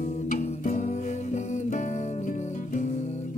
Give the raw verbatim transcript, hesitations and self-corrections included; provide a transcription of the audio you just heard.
(no speech)